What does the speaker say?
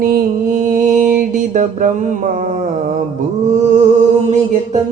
ನೀಡಿದ ಬ್ರಹ್ಮ ಭೂಮಿಗೆ.